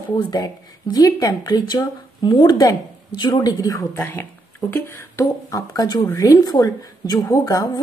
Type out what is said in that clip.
Suppose that ये temperature more than 0 degree होता है, ओके, तो आपका जो रेनफॉल जो होगा वो।